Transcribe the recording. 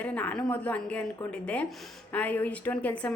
ನಾನು ಮೊದಲು ಹಂಗೆ ಅಂದ್ಕೊಂಡಿದ್ದೆ, ಅಯ್ಯೋ ಇಷ್ಟೊಂದು ಕೆಲಸ.